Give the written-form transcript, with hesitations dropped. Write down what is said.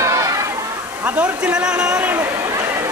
അത് ഒറിജിനലാണ്.